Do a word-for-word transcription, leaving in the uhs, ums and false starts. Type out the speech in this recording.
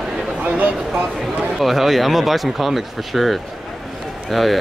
I love the coffee. Oh, hell yeah. I'm gonna buy some comics for sure. Hell yeah.